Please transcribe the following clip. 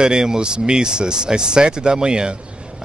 Teremos missas às 7 da manhã,